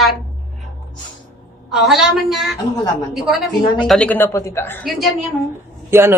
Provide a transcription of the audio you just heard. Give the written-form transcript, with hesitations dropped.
Oh, halaman nga. Anong halaman? Hindi ko alam eh. Talikod na po, tita. Yun dyan yan, oh. Yung ano,